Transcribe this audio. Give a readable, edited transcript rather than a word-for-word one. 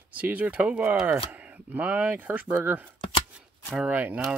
Cesar Tovar, Mike Hershberger. All right, now